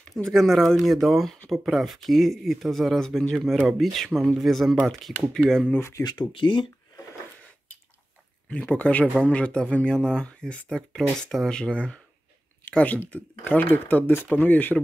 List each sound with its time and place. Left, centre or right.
0.3 s speech: centre
3.6 s speech: centre
3.9 s speech: centre
5.8 s speech: left
8.5 s speech: centre